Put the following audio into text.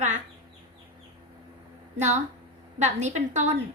รัก เนาะแบบนี้เป็นต้น